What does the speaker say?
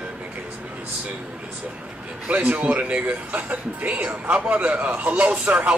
In case we get sued or something like that. Place your order, nigga. Damn, how about a hello, sir, how